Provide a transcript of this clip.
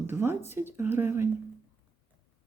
20 гривень.